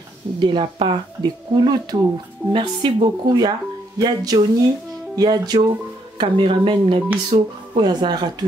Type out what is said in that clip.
De la part de Kulutu. Merci beaucoup ya Johnny, ya Joe, caméraman na biso oyo azalaka.